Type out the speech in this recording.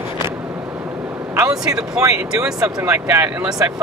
I don't see the point in doing something like that unless I